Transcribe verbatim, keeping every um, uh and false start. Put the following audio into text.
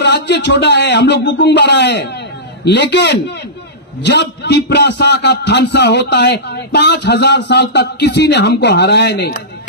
राज्य छोटा है, हम लोग बुकुंग बड़ा है, लेकिन जब तिपरासा का थानसा होता है, पांच हजार साल तक किसी ने हमको हराया नहीं।